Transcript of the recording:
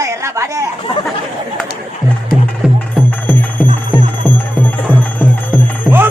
எல்லாம் பாடே.